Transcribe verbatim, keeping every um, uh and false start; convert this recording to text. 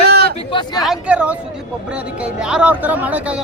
Anchor Sudeep ಒಬ್ರೇ, ಅದಕ್ಕೆ ಇಲ್ಲಿ ಯಾರು ಅವ್ರ ತರ ಮಾಡಕ್ಕಾಗಲ್ಲ.